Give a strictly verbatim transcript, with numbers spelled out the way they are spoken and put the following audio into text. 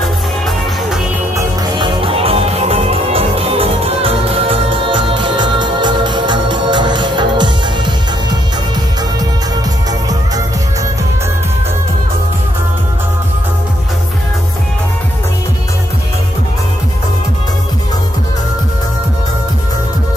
(no speech)